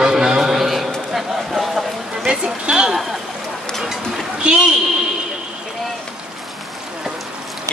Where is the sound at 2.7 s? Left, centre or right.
Centre.